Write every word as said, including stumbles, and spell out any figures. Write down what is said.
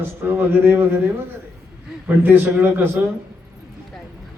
असतं वगैरे वगैरे वगैरे. पण ते सगळं कसं?